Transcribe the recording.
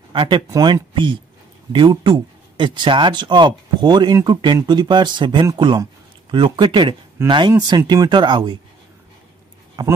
At a point P due to a charge of 4 into 10 to the power 7 coulomb located 9 centimeter away.